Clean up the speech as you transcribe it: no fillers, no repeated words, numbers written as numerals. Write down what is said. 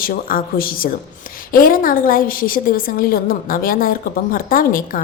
ആഘോഷിച്ചതും. ഏറെ നാളുകളായി വിശേഷ ദിവസങ്ങളിലൊന്നും നവ്യ നായർക്കൊപ്പം ഭർത്താവിനെ.